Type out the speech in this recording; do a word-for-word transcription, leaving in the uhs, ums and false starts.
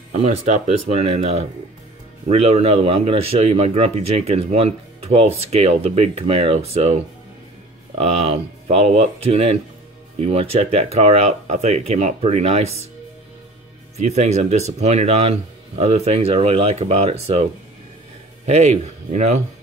I'm gonna stop this one and uh, reload another one. I'm gonna show you my Grumpy Jenkins one twelve scale, the big Camaro. So um, follow up, tune in. You wanna check that car out. I think it came out pretty nice. A few things I'm disappointed on, other things I really like about it. So, hey, you know,